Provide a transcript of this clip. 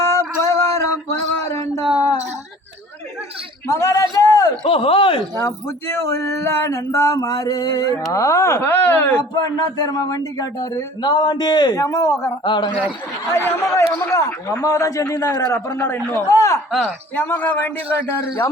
போய் வாரம் போய் வாரேன்டா மகாராஜா. ஓஹோ. நான் புத்தி உள்ள நண்பா மாறு. அப்பா என்ன தெரியுமா வண்டி காட்டாரு? என்ன வண்டி? எம உக்காரம். அடங்க. Yamaha Yamaha. உங்க அம்மாவை தான் செஞ்சுருந்தாங்கிறாரு, அப்புறம் தான் இன்னும். யமகா வண்டி காட்டாரு.